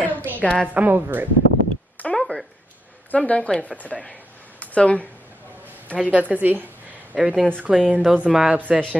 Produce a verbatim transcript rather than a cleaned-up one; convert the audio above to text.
Guys, I'm over it. I'm over it. So I'm done cleaning for today. So, as you guys can see, everything is clean. Those are my obsessions.